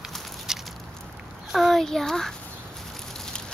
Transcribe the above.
Yeah.